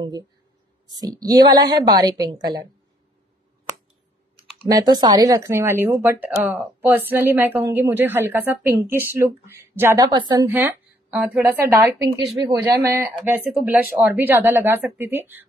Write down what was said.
सी, ये वाला है बारे पिंक कलर। मैं तो सारे रखने वाली हूँ, बट पर्सनली मैं कहूंगी मुझे हल्का सा पिंकिश लुक ज्यादा पसंद है। थोड़ा सा डार्क पिंकिश भी हो जाए। मैं वैसे तो ब्लश और भी ज्यादा लगा सकती थी।